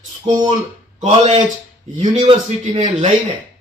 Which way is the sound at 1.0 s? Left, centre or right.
Right.